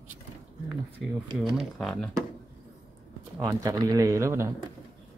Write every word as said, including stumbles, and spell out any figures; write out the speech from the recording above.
ฟิวส์ฟิวส์ไม่ขาดนะ อ่อนจากรีเลย์หรือเปล่านะ